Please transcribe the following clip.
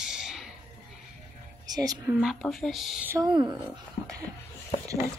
It says Map of the Soul. Okay, so that's